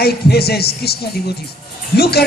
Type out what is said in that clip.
Faces Krishna devotees. Look at